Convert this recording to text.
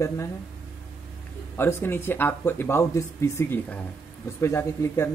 करना है और उसके नीचे आपको about this PC लिखा है, उस पर जाके क्लिक करना।